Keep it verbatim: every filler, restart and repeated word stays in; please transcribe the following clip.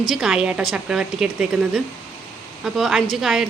അഞ്ച് കായ കേട്ടോ ശർക്കര വരട്ടിക്ക് എടുത്തേക്കുന്നത്. അപ്പോൾ അഞ്ച് കായ.